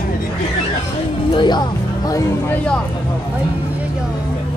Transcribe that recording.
哎呀呀！哎呀呀！哎呀呀！